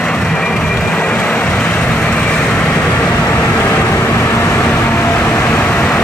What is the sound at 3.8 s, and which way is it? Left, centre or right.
Vehicle, left.